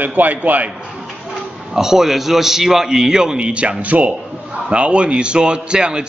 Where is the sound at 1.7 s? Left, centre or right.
Centre.